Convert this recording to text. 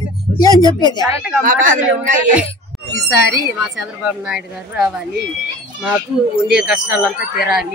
ఏం చెప్పేది? ఈసారి మా చంద్రబాబు నాయుడు గారు రావాలి, మాకు ఉండే కష్టాలంతా తీరాలి.